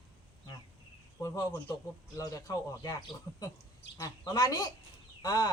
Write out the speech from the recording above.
อ่ะ พอฝนตกปุ๊บเราจะเข้าออกยาก อ่ะประมาณนี้